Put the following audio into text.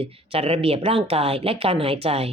จัดระเบียบร่างกายและการหายใจ